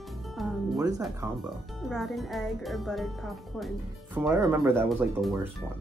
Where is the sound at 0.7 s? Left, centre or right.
Centre.